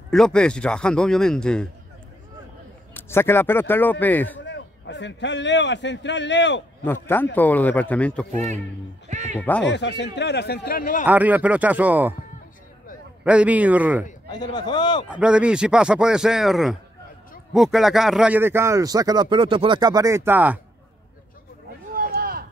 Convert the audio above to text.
López, y trabajando obviamente. Saca la pelota López. Al central Leo, al central Leo. No están todos los departamentos ocupados. Eso, al central no va. Arriba el pelotazo. Vladimir. Ahí se le pasó. Vladimir, si pasa puede ser. Busca la raya de cal. Saca la pelota por la capareta.